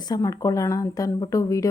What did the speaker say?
ಮಾಡ್ಕೊಳ್ಳೋಣ ಅಂತ ಅಂದ್ಬಿಟ್ಟು ವೀಡಿಯೋ.